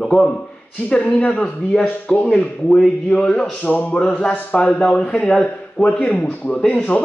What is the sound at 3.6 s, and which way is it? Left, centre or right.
Speech, left.